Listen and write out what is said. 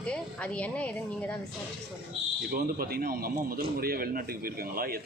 அது என்ன ஏதுன்னு நீங்கள் தான் விசாரிச்சு சொல்லணும். இப்போ வந்து பார்த்தீங்கன்னா உங்கள் அம்மா முதல் முறையாக வெளிநாட்டுக்கு போயிருக்காங்களா?